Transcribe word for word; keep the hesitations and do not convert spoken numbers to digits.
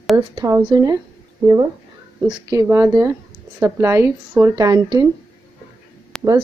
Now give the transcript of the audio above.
Twelve thousand है ये वो। उसके बाद है supply for canteen, बस।